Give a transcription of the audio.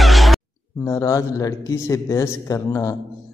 नाराज़ लड़की से बहस करना।